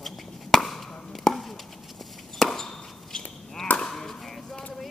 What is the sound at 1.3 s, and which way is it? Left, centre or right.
Chopping, centre.